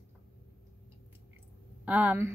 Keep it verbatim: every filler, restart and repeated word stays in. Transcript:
Um,